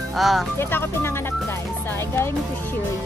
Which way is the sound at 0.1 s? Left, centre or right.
Centre.